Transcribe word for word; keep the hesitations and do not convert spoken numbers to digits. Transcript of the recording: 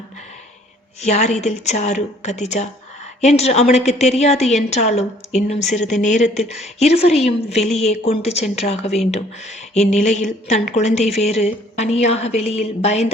யார் இதில் சாரு, கதிஜா என்று அவனுக்கு தெரியாது என்றாலும் இன்னும் சிறிது நேரத்தில் இருவரையும் வெளியே கொண்டு சென்றாக வேண்டும். இந்நிலையில் தன் குழந்தை வேறு தனியாக வெளியில் பயந்து.